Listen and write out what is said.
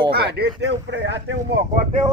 O Cadê, tem o Preá, tem o Mocó, tem o